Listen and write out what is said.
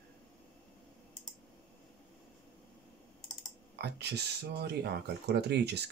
Accessori, ah, calcolatrice,